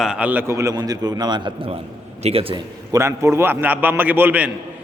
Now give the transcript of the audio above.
আল্লাহ কবুল মঞ্জুর করুক। নামান, হাত নামান। ঠিক আছে, কোরআন পড়বো। আপনার আব্বা আম্মাকে বলবেন।